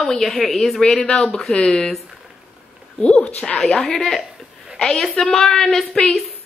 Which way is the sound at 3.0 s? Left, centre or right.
Left.